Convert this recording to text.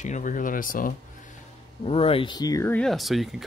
Over here that I saw right here. Yeah, so you can